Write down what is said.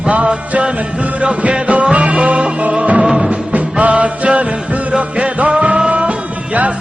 어쩌면 그렇게도, 어쩌면 그렇게도.